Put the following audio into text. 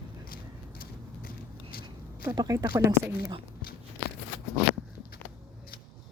Papakita ko lang sa inyo.